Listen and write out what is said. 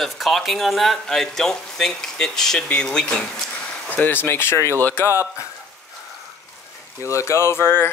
Of caulking on that, I don't think it should be leaking. So just make sure you look up, you look over.